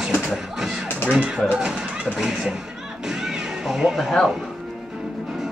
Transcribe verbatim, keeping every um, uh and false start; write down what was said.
There's room for, for beating. Oh, what the hell?